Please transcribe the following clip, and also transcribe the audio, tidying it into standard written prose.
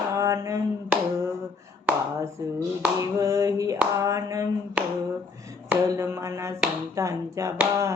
अनंत, वासुदेव ही अनंत. चल मना संतांच्या.